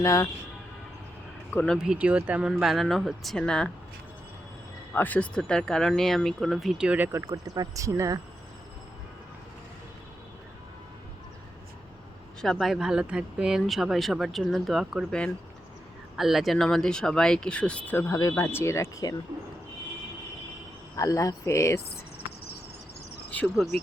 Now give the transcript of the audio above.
না, কোনো ভিডিও তেমন বানানো হচ্ছে না। অসুস্থতার কারণে আমি কোনো ভিডিও রেকর্ড করতে পারছি না। সবাই ভালো থাকবেন, সবাই সবার জন্য দোয়া করবেন। আল্লাহ যেন আমাদের সবাইকে সুস্থভাবে বাঁচিয়ে রাখেন। আল্লাহ হাফেজ। শুভ।